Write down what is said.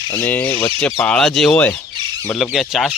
અને વચ્ચે પાળા જે હોય, મતલબ કે આ ચાર.